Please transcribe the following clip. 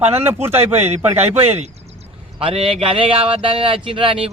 పనన్న పూర్తి అయిపోయేది, ఇప్పటికి అయిపోయేది. అరే గదే కావద్దని వచ్చిండ్రా నీ.